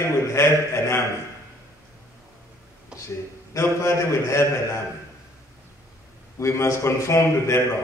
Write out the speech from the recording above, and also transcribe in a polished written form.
Will have an army. See, no party will have an army. We must conform to that law.